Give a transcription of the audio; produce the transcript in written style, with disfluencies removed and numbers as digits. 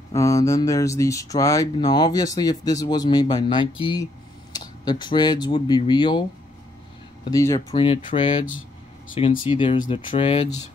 Then there's the Stribe. Now obviously if this was made by Nike, the treads would be real, but these are printed treads. So you can see there's the treads.